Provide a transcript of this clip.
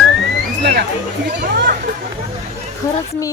दिसला का? खरंच मी.